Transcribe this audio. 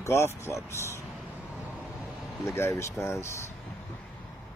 Golf clubs. And the guy responds,